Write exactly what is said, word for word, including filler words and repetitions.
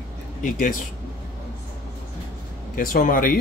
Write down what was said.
Y queso. Queso amarillo.